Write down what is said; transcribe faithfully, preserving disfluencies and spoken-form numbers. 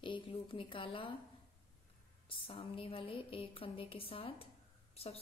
एक लूप निकाला सामने वाले एक फंदे के साथ। सब।